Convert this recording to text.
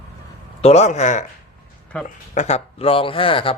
ตัวร่อง5 ครับ นะครับ รอง5ครับ